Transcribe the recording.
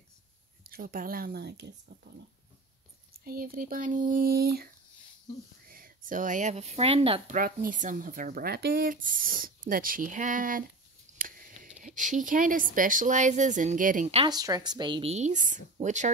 Je vais parler en anglais, ce sera pas long. Hi everybody! So I have a friend that brought me some of her rabbits that she had. She kind of specializes in getting Astrex babies, which are